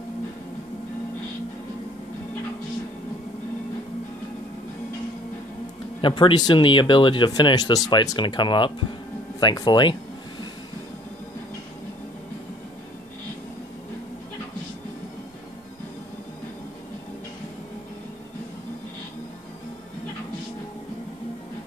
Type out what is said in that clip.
Now pretty soon the ability to finish this fight's going to come up, thankfully.